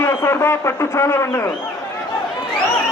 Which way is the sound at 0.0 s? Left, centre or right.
Left.